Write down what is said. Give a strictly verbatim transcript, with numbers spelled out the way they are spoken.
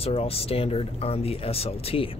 Are all standard on the S L T.